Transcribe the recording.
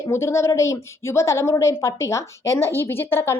മുതിർന്നവരുടെയും യുവതലമുറയുടെയും പട്ടിക എന്ന ഈ വിചിത്ര.